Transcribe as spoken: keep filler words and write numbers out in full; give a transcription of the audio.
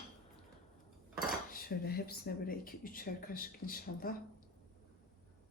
Şöyle hepsine böyle iki üçer kaşık inşallah.